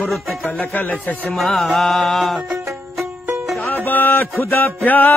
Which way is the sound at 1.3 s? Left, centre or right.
Centre.